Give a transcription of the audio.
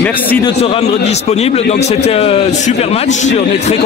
Merci de te rendre disponible. Donc c'était un super match. On est très